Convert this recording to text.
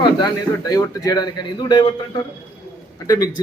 దాన్ని ఏదో డైవర్ట్ చేయడానికని ఎందుకు డైవర్ట్ అంటారు? అంటే మీకు.